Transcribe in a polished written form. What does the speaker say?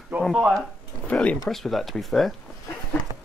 I'm fairly impressed with that, to be fair.